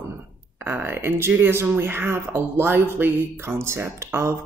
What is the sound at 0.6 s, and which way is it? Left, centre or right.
Speech, right.